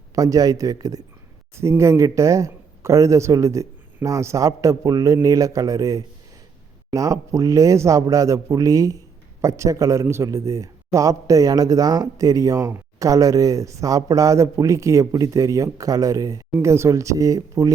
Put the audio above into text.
பஞ்சாயத்து வைக்குது. சிங்கங்கிட்ட கழுதை சொல்லுது, நான் சாப்பிட்ட புல் நீல கலரு, நான் புல்லே சாப்பிடாத புலி பச்சை கலருன்னு சொல்லுது. சாப்பிட்ட எனக்கு தான் தெரியும் கலரு, சாப்பிடாத புலிக்கு எப்படி தெரியும் கலரு? சிங்கம் சொல்லிச்சு, புலி.